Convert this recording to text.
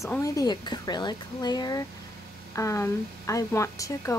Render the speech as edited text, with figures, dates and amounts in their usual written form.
It's only the acrylic layer. I want to go